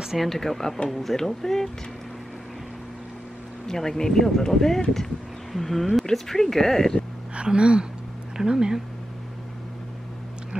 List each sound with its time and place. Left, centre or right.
0.2 s speech: centre
3.6 s speech: centre
7.4 s speech: right